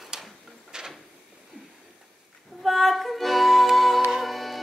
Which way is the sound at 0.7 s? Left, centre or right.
Centre.